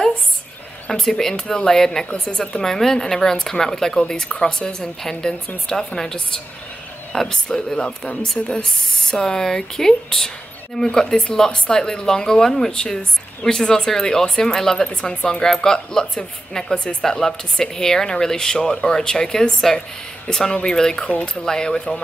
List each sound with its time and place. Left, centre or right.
0.8 s speech: centre
21.0 s speech: left
21.5 s speech: centre